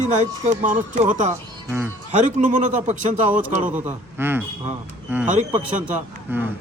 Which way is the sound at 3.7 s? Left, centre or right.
Centre.